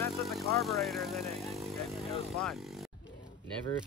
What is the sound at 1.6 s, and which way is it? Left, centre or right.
Vehicle, centre.